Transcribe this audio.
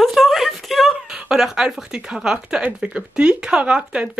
Das läuft hier. Und auch einfach die Charakterentwicklung. Die Charakterentwicklung.